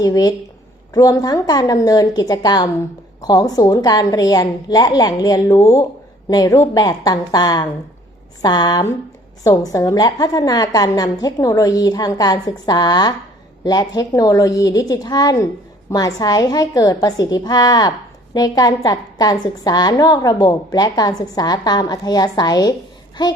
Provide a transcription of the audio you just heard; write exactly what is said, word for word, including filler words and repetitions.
ชีวิต รวมทั้งการดำเนินกิจกรรมของศูนย์การเรียนและแหล่งเรียนรู้ในรูปแบบต่างๆ สาม. ส่งเสริมและพัฒนาการนำเทคโนโลยีทางการศึกษา และเทคโนโลยีดิจิทัล มาใช้ให้เกิดประสิทธิภาพ ในการจัดการศึกษานอกระบบและการศึกษาตามอัธยาศัยให้